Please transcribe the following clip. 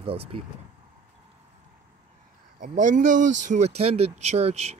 Those people. Among those who attended church